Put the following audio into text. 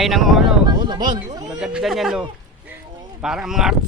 Ng ulo. Oo naman. Ang gaganda niya, no. Parang mga.